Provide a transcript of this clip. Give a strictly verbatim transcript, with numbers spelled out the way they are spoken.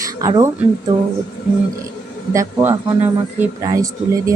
আরও। তো দেখো, এখন আমাকে প্রাইজ তুলে দেওয়া।